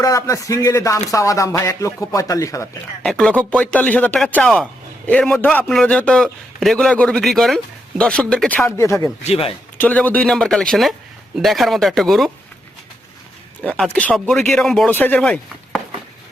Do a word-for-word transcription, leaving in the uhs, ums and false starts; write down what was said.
আপনার সিঙ্গেলে দাম চাওয়া দাম ভাই এক লক্ষ পঁয়তাল্লিশ হাজার টাকা। এক লক্ষ পঁয়তাল্লিশ হাজার টাকা চাওয়া। এর মধ্যেও আপনারা যেহেতু রেগুলার গরু বিক্রি করেন, দর্শকদেরকে ছাড় দিয়ে থাকেন। জি ভাই। চলে যাবো দুই নাম্বার কালেকশনে, দেখার মতো একটা গরু। আজকে সব গরু কি এরকম বড় সাইজের ভাই?